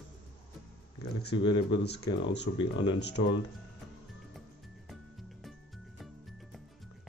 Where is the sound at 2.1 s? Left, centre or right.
Left.